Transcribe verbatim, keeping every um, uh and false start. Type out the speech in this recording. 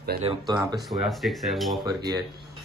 पहले तो यहाँ पे सोया स्टिक्स है, वो ऑफर किए।